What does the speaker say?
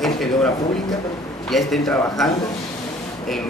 Gente de obra pública ya estén trabajando en